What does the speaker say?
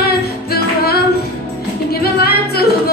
Through you're giving life to.